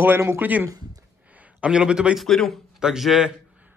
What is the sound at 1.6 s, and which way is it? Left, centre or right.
Speech, centre.